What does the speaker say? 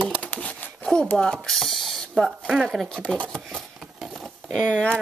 Cool box, but I'm not gonna keep it. And I